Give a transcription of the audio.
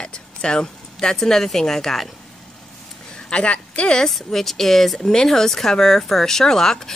So that's another thing I got. I got this, which is Minho's cover for Sherlock.